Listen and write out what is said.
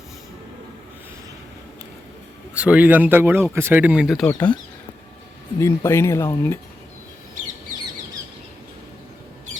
So ఇదంతా కూడా ఒక సైడ్ మిద్దె తోట, దీనిపైన ఇలా ఉంది.